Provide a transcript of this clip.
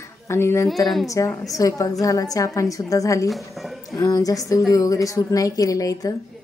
आणि नंतर आमच्या स्वयंपाक झाला, चहा पाणीसुद्धा झाली. जास्त व्हिडिओ वगैरे शूट नाही केलेला इथं.